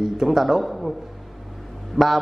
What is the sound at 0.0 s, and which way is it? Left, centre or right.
Speech, centre.